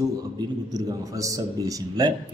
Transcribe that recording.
அப்படின்னு கொடுத்துருக்காங்க ஃபர்ஸ்ட் சப்டிவிஷனில்.